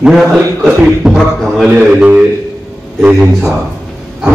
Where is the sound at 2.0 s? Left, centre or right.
Centre.